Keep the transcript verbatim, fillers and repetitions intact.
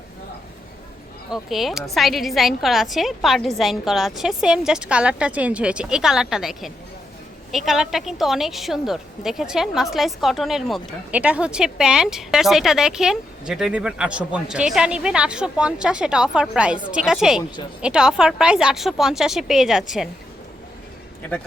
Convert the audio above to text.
ওকে, সাইডে ডিজাইন করা আছে, পার ডিজাইন করা আছে, সেম, জাস্ট কালারটা চেঞ্জ হয়েছে। এই কালারটা দেখেন, এই কালারটা কিন্তু অনেক সুন্দর, দেখেছেন? মাসলাইজ কটনের মধ্যে। এটা হচ্ছে প্যান্ট। এটা দেখেন, যেটাই নেবেন আটশো পঞ্চাশ। যেটা নেবেন আটশো পঞ্চাশ, এটা অফার প্রাইস, ঠিক আছে? আটশো পঞ্চাশ। এটা অফার প্রাইস আটশো পঞ্চাশে পেয়ে যাচ্ছেন। এটা।